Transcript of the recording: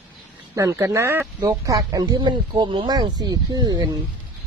นั่นก็นะ ดกคัก อันที่มันโกมลงมาจั่งซี้คืออัน